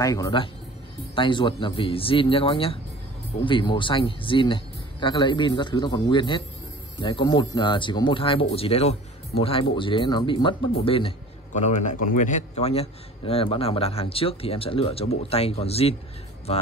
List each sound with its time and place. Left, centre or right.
0.0 s a man's voice: centre